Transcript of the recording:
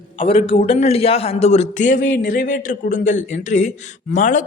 அவருக்கு உடனடியாக அந்த ஒரு தேவையை நிறைவேற்றி கொடுங்கள் என்று.